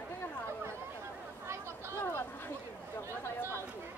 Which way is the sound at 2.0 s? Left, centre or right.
Left.